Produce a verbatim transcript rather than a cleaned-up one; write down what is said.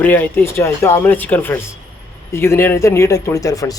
ಆಯಿತು, ಇಷ್ಟೇ ಆಯಿತು. ಆಮೇಲೆ ಚಿಕನ್ ಫ್ರೆಂಡ್ಸ್. ಈಗ ಇದನ್ನೇನೈತೆ ನೀಟಾಗಿ ತೊಳಿತಾರೆ ಫ್ರೆಂಡ್ಸ್.